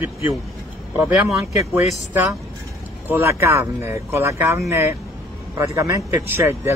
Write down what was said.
Di più. Proviamo anche questa con la carne. Con la carne praticamente c'è.